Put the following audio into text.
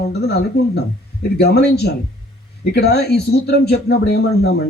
ఉంటుందని అనుకుంటున్నాం. ఇది గమనించాలి. ఇక్కడ ఈ సూత్రం చెప్పినప్పుడు ఏమంటున్నామంటే,